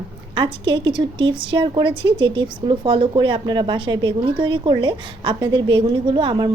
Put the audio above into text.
আজকে কিছু tips share করেছি, যে টিপসগুলো ফলো করে আপনারা বাসায় বেগুনি তৈরি করলে আপনাদের বেগুনিগুলো আমার